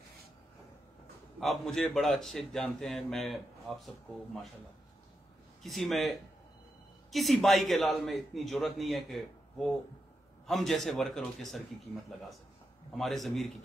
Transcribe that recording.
आप मुझे बड़ा अच्छे जानते हैं, मैं आप सबको माशाल्लाह, किसी माई के लाल में इतनी जुर्रत नहीं है कि वो हम जैसे वर्करों के सर की कीमत लगा सके, हमारे ज़मीर की।